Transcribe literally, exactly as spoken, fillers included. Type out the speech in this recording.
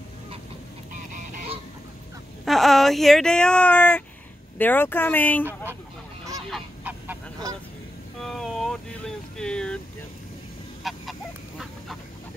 Uh-oh, here they are. They're all coming. Oh, Julian's scared. Yep.